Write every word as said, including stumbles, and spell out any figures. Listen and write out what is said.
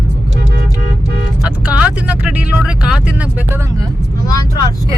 ಅದ್ ಕಾಳು ತಿನ್ನಕ್ ರೆಡಿ ಇಲ್ಲ ನೋಡ್ರಿ, ಕಾಳು ತಿನ್ನಕ್ ಬೇಕಾದಂಗ. ಅವ ಅಂತೂ.